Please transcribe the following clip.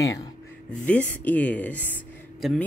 Now, this is the